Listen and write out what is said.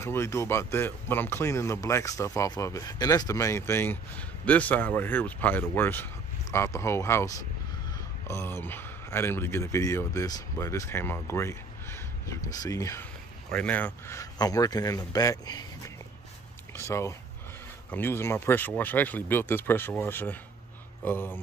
Can really do about that, but I'm cleaning the black stuff off of it, and that's the main thing. This side right here was probably the worst out the whole house. I didn't really get a video of this, but this came out great. As you can see, right now I'm working in the back, so I'm using my pressure washer. I actually built this pressure washer.